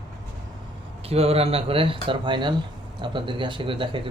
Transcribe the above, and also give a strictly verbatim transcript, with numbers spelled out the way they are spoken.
কীভাবে রান্না করে তার ফাইনাল আপনাদেরকে আশা করি দেখাইতে।